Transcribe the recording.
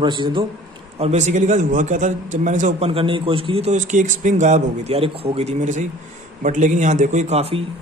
Brushes है दो। और बेसिकली गाइस हुआ क्या था, जब मैंने इसे ओपन करने की कोशिश की तो इसकी एक स्प्रिंग गायब हो गई थी यार, एक खो गई थी मेरे से ही। बट लेकिन यहाँ देखो ये काफ़ी।